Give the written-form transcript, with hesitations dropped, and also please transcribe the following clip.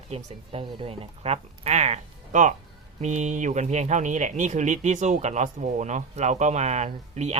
Game Center ด้วยนะครับ ก็มีอยู่กันเพียงเท่านี้แหละ นี่คือ list ที่สู้กับ Lost World เนาะเราก็มารี